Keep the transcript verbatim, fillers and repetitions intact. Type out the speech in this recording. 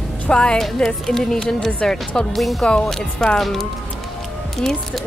Try this Indonesian dessert. It's called Wingko. It's from East